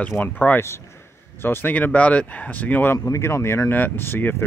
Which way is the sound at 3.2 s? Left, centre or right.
Left.